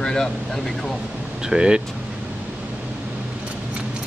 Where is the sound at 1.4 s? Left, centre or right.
Centre.